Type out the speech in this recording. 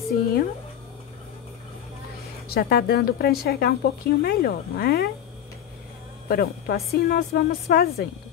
Já tá dando pra enxergar um pouquinho melhor, não é? Pronto, assim nós vamos fazendo.